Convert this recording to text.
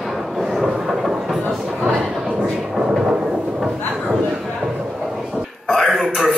I will.